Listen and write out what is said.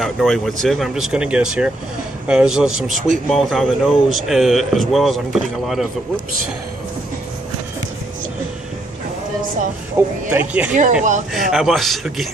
Without knowing what's in, I'm just going to guess here. There's some sweet malt on the nose, as well as I'm getting a lot of, whoops. Oh, thank you. You're welcome. I'm also getting